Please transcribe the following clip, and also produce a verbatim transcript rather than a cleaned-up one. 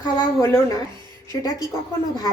খাওয়া হলো না, সেটা কি কখনো?